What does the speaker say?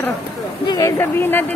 Hindi, kaya sabihin natin.